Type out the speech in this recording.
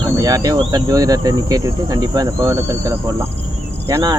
நம்ம யார்கிட்டயோ ஒருத்தர் ஜோதிடர்கிட்ட நீ கேட்டுக்கிட்டு கண்டிப்பாக இந்த பவள கற்களை போடலாம். ஏன்னா